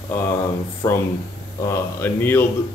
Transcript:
from annealed